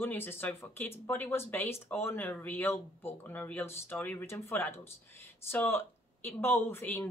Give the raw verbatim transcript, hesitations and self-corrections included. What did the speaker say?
Is a story for kids, but it was based on a real book, on a real story written for adults. So it, both in